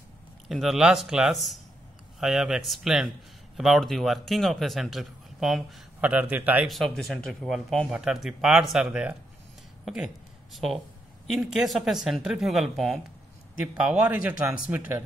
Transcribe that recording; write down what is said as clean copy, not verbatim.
In the last class, I have explained about the working of a centrifugal pump, what are the types of the centrifugal pump, what are the parts are there. Okay, so in case of a centrifugal pump, the power is transmitted.